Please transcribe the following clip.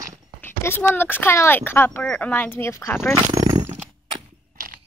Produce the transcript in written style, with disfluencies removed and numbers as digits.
This one looks kind of like copper. It reminds me of copper.